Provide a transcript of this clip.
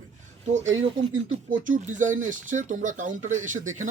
তো এইরকম কিন্তু প্রচুর ডিজাইন এসছে, তোমরা কাউন্টারে এসে দেখে নাও।